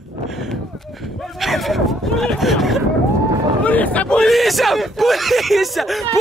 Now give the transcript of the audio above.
Polícia! Polícia! Polícia!